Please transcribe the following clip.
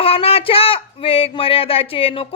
वाहनाच्या वेग मर्यादाचे नको.